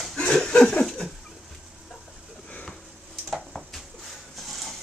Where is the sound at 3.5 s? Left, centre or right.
Centre.